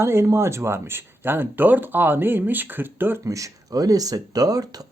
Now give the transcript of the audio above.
Elma ağacı varmış. Yani 4A neymiş? 44'müş. Öyleyse 4